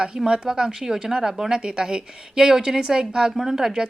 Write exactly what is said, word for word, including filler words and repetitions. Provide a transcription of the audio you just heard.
ही महत्वाकांक्षी योजना राबवण्यात येत आहे. या योजनेचा एक भाग म्हणून राज्यात.